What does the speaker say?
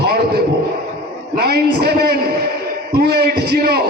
ঘর দেব। 97280।